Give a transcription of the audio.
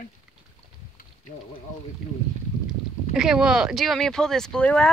No, it went all the way through. Okay, well, do you want me to pull this blue out?